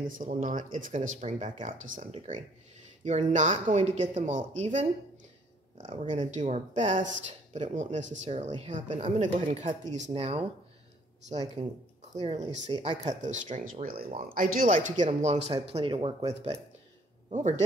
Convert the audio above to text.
This little knot, it's going to spring back out to some degree. You are not going to get them all even. We're going to do our best, but it won't necessarily happen. I'm going to go ahead and cut these now so I can clearly see. I cut those strings really long. I do like to get them long so I have plenty to work with, but overdid.